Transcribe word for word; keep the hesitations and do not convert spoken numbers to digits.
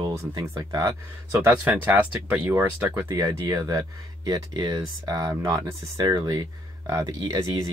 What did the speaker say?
And things like that. So that's fantastic, but you are stuck with the idea that it is um, not necessarily uh, the e as easy.